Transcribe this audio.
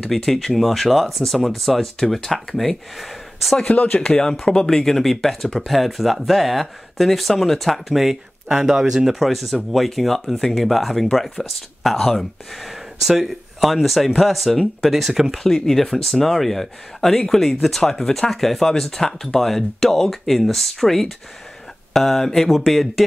To be teaching martial arts and someone decides to attack me, psychologically I'm probably going to be better prepared for that there than if someone attacked me and I was in the process of waking up and thinking about having breakfast at home. So I'm the same person, but it's a completely different scenario. And equally, the type of attacker. If I was attacked by a dog in the street, it would be a